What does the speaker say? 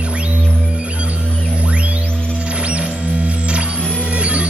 (no speech)